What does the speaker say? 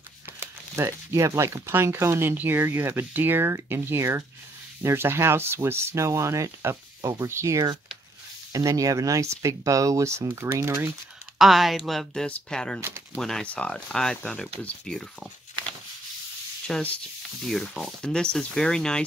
But you have like a pine cone in here. You have a deer in here. There's a house with snow on it up over here. And then you have a nice big bow with some greenery. I love this pattern when I saw it. I thought it was beautiful. Just beautiful. And this is very nice.